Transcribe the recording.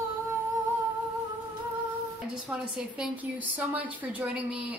I just want to say thank you so much for joining me.